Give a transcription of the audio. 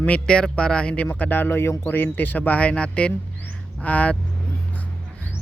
Meter para hindi makadalo yung kuryente sa bahay natin. At